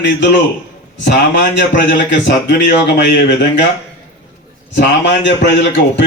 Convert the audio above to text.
నిధులు సామాన్య ప్రజలకి సద్వినియోగం అయ్యే విధంగా, సామాన్య ప్రజలకు.